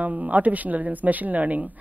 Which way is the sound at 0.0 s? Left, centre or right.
Right.